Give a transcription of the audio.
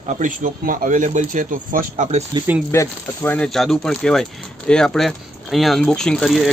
આપણી શોપમાં અવેલેબલ છે. તો ફર્સ્ટ આપણે સ્લીપિંગ બેગ અથવા એને જાદુ પણ કહેવાય, એ આપણે અહીંયા અનબોક્સિંગ કરીએ.